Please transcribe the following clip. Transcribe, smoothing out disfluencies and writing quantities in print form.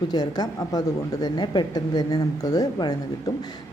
ചേർക്കാം. അപ്പോൾ അതുകൊണ്ട് തന്നെ പെട്ടെന്ന് തന്നെ നമുക്കത് വഴന്ന് കിട്ടും.